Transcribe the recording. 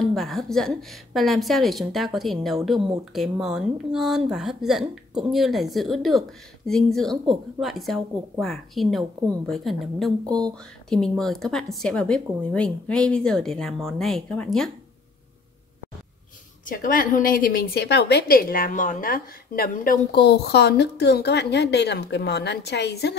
Và hấp dẫn. Và làm sao để chúng ta có thể nấu được một cái món ngon và hấp dẫn cũng như là giữ được dinh dưỡng của các loại rau củ quả khi nấu cùng với cả nấm đông cô, thì mình mời các bạn sẽ vào bếp cùng với mình ngay bây giờ để làm món này các bạn nhé. Chào các bạn, hôm nay thì mình sẽ vào bếp để làm món nấm đông cô kho nước tương các bạn nhé. Đây là một cái món ăn chay rất là